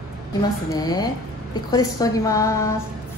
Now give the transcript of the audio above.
いきますね。で、ここで注ぎます。